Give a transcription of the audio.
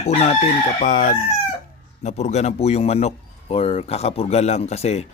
Po natin kapag napurga na po yung manok or kakapurga lang kasi.